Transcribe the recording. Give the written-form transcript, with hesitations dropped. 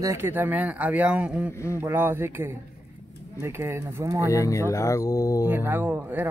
Es que también había un volado así que de que nos fuimos allá en el lago. En el lago era.